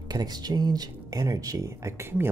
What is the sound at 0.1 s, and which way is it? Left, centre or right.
Speech, right.